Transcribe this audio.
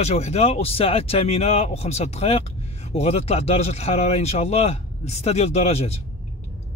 وحده والساعة 8:05، وغادا تطلع درجه الحرارة ان شاء الله ل 6 ديال الدرجات.